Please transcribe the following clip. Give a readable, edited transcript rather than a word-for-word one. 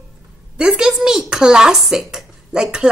This gives me classic, like.